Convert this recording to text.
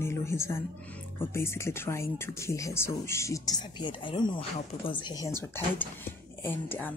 His son, were basically trying to kill her, so she disappeared. I don't know how, because her hands were tied and